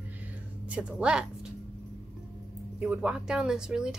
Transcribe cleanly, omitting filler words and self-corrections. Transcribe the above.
To the left, you would walk down this really